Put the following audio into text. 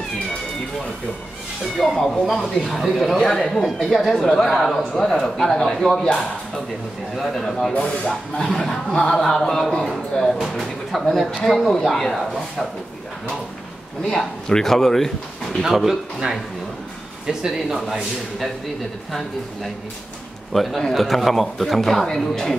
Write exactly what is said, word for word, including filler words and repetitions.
ပြင်လာတော့ဒီဘောကတော့ပြောမှာ ပြောမှာကိုမမသိဟာလေကျွန်တော် ရတယ်ဟုတ် အရက်ထဲဆိုတော့ လိုအပ်တာတော့လိုအပ်တာတော့ အဲ့ဒါတော့ပြောပြတာ ဟုတ်တယ်ဟုတ်တယ်လိုအပ်တာတော့ တော့လောကမှန်မာလာတော့မသိဘူးပဲ ဒီကိုထပ် နည်းနည်းထိန်းလို့ရ တာပေါ့ထပ်ပို့ပြီးတာနော် မနေ့က Recovery. Recover. Now look nice, you know. Yesterday not like this. Yesterday the, the tongue is like this. Right. The tongue come out. The tongue come out. တယ်လို့ထင်။